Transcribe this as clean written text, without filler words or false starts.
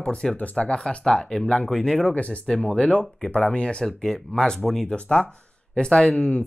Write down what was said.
Por cierto, esta caja está en blanco y negro, que es este modelo, que para mí es el que más bonito está. Está en